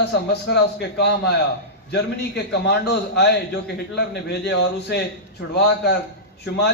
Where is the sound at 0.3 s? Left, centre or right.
Left.